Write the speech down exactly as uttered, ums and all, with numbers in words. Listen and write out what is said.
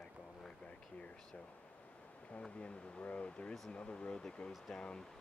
Back all the way back here, so kind of the end of the road. There is another road that goes down.